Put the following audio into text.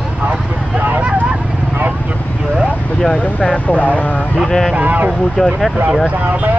Bây giờ chúng ta cùng đi ra những khu vui chơi khác các chị ơi.